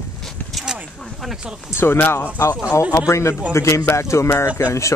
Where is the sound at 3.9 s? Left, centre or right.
Left.